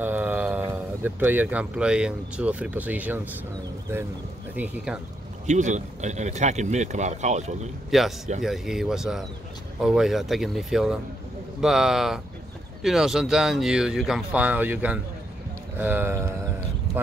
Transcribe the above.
The player can play in 2 or 3 positions, then I think he can. He was an attacking mid coming out of college, wasn't he? Yes, yeah, he was always attacking midfielder. But you know, sometimes you can find or you can find.